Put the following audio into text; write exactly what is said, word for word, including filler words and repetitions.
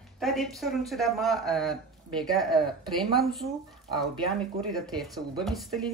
دا دې پسرون چې دا ما بیګا پریمنځو او بیا مې ګوري دلته یې څه اوبه مې ایستلي.